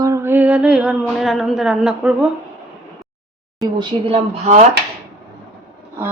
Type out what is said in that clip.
হয়ে গেল, এবার মনের আনন্দে রান্না করব। আমি বসিয়ে দিলাম ভাত।